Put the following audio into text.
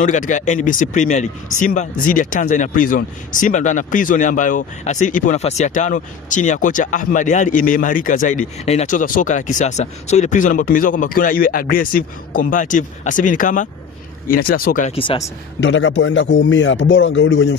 Katika NBC Premier League, Simba dhidi ya Tanzania Prison. Simba ndo ana Prison ambayo sasa ipo nafasi ya tano chini ya kocha Ahmad Ali, imeimarika zaidi na inacheza soka la kisasa. So ile Prison ambayo tumezoea kwamba ukiona iwe aggressive, combative, sasa hivi ni kama inacheza soka la kisasa. Ndio atakapoenda kuumia hapo, bora wangerudi kwenye.